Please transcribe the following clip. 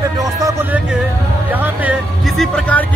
व्यवस्था को लेके यहाँ पे किसी प्रकार की।